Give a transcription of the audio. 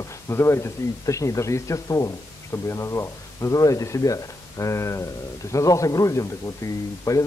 Называете, точнее, даже естеством, чтобы я назвал, называете себя, то есть назвался груздем, так вот и полез.